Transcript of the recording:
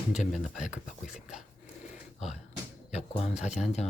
운전면허 발급받고 있습니다. 여권 사진 한 장.